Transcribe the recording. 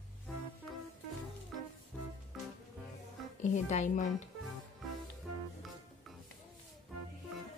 ये डायमंड।